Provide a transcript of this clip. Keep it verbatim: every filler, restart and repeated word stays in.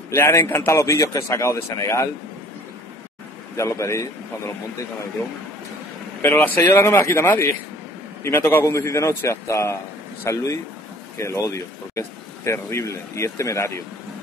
Le han encantado los vídeos que he sacado de Senegal. Ya lo veréis cuando los monte con el dron. Pero las seis horas no me las quita nadie. Y me ha tocado conducir de noche hasta San Luis, que lo odio, porque es terrible y es temerario.